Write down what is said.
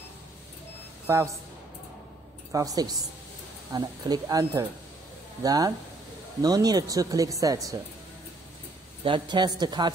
5 5 6 and click enter. Then no need to click set. Then test copy.